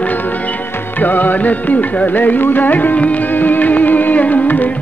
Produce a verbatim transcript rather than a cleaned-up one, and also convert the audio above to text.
காலத்தில் கலையுதடி.